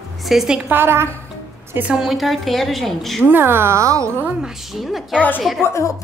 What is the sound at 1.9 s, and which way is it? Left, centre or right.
A woman's voice, centre.